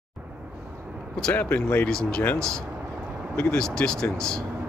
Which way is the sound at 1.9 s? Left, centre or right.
Centre.